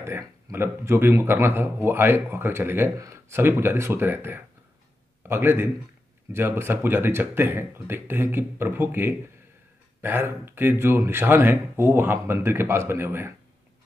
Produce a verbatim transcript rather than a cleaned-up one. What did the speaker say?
हैं। मतलब जो भी उनको करना था वो आए और कर चले गए। सभी पुजारी सोते रहते हैं। अब अगले दिन जब सब पुजारी जगते हैं तो देखते हैं कि प्रभु के पैर के जो निशान हैं वो वहाँ मंदिर के पास बने हुए हैं।